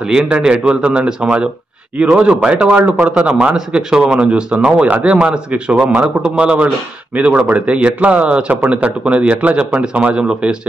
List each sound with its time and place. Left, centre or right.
0.0 s a man's voice: centre